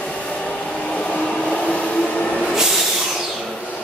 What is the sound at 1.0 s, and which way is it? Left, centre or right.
Train, left.